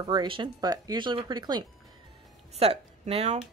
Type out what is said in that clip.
Perforation, but usually we're pretty clean. So now